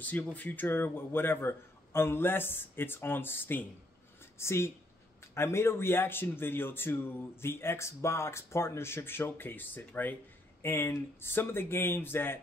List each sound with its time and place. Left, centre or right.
0.0 s a man's voice: left
4.4 s speech: left
10.6 s a man's voice: left